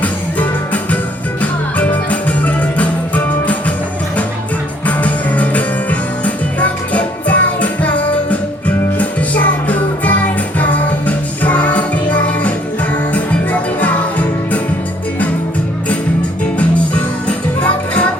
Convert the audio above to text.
รักกันได้หรือเปล่า ชากูได้หรือเปล่าลาลาลาลาลา รักพับ